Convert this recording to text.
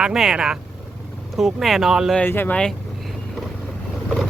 แน่นะ ถูกแน่นอนเลยใช่ไหม